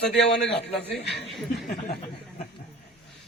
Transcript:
देवानं घातलाच आहे.